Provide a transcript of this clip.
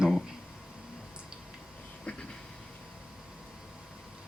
No.